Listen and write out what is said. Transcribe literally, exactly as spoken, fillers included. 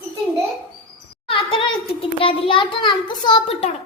ഇട്ടുണ്ട് പാത്രം എടുത്തിട്ടുണ്ട്. അതിലോട്ട് നമുക്ക് സോപ്പ് ഇട്ട് കൊടുക്കാം.